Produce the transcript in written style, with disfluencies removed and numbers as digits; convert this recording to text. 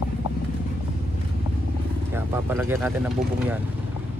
Kaya papalagyan natin ng bubong yan.